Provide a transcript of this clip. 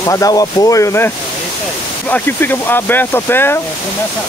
Para dar o apoio, né? É isso aí. Aqui fica aberto até... Começa.